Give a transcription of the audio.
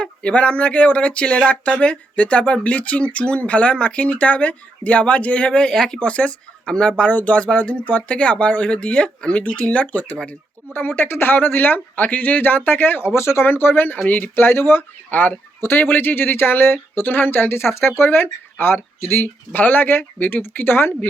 এবার আপনাকে ওটাকে চেলে রাখতে হবে, দিয়ে তারপর ব্লিচিং চুন ভালোভাবে মাখিয়ে নিতে হবে। দিয়ে আবার যেইভাবে একই প্রসেস আপনার 10-12 দিন পর থেকে আবার ওইভাবে দিয়ে আপনি 2-3 লট করতে পারেন। মোটামুটি একটা ধারণা দিলাম। আর কিছু যদি জানার থাকে অবশ্যই কমেন্ট করবেন, আমি রিপ্লাই দেবো। আর প্রথমেই বলেছি, যদি চ্যানেলে নতুন হন চ্যানেলটি সাবস্ক্রাইব করবেন, আর যদি ভালো লাগে ভিডিওটি উপকৃত হন।